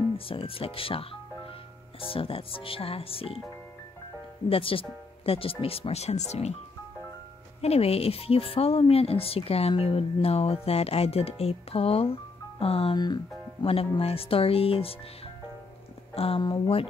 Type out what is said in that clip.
So it's like Sha. So that's Shassy. That just makes more sense to me. Anyway, if you follow me on Instagram, you would know that I did a poll on one of my stories. What